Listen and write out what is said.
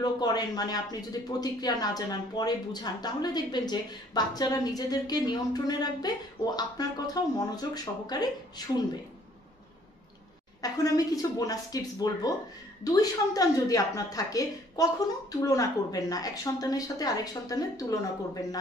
করেন, মানে আপনি যদি প্রতিক্রিয়া না জানান, পরে বুঝান, তাহলে দেখবেন যে বাচ্চারা নিজেদেরকে নিয়ন্ত্রণে রাখবে ও আপনার কথাও মনোযোগ সহকারে শুনবে। এখন আমি কিছু বোনাস টিপস বলবো। দুই সন্তান যদি আপনার থাকে, কখনো তুলনা করবেন না, এক সন্তানের সাথে আরেক সন্তানের তুলনা করবেন না।